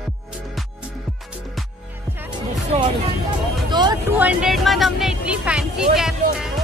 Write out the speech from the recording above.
તો 200માં તમને એટલી ફેન્સી કેપ છે.